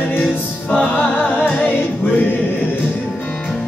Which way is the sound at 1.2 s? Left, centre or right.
Left.